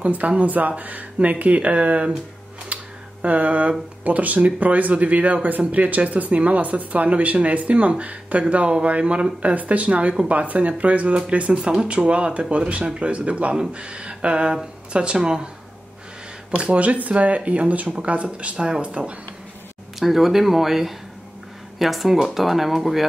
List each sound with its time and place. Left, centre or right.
0.0 s speech: right
2.7 s a sound: right
4.0 s speech: right; by 15.5 s centre
16.5 s speech: right
18.6 s speech: right
20.0 s speech: centre